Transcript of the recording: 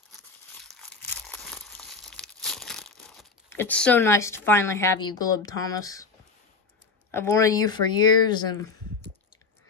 It's so nice to finally have you, Globe Thomas. I've wanted you for years, and